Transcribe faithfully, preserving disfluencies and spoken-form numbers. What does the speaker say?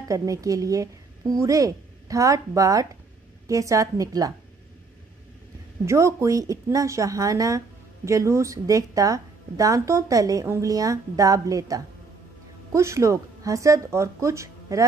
करने के लिए पूरे ठाट बाट के साथ निकला। जो कोई इतना शाहाना जुलूस देखता, दांतों तले उंगलियां दाब लेता। कुछ लोग हसद और कुछ।